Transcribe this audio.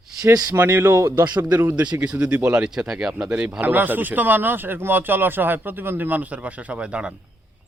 শেষ মানে হলো দর্শকদের উদ্দেশ্যে কিছু যদি বলার ইচ্ছা থাকে আপনাদের এই ভালোবাসার আপনারা সুস্থ মানুষ, এরকম অচল অসহায় প্রতিবন্ধী মানুষের পাশে সবাই দাঁড়ান।